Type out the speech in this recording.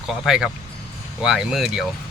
ขออภัยครับ ไหว้มือเดียว